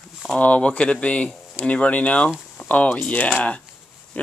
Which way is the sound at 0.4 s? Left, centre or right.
Left.